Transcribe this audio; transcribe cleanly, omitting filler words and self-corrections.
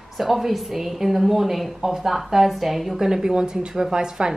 So obviously in the morning of that Thursday, you're going to be wanting to revise French.